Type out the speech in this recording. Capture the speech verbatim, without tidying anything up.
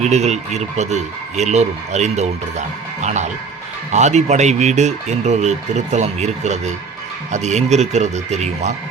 வீடுகள் இருப்பது எல்லோரும் அறிந்த ஒன்றுதான். ஆனால் ஆதிபடை வீடு என்றொரு திருத்தலம் இருக்கிறது. அது எங்கிருக்கிறது தெரியுமா?